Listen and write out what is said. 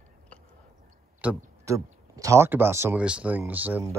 To talk about some of these things. And